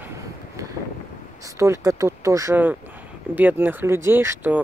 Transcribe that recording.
Столько тут тоже бедных людей, что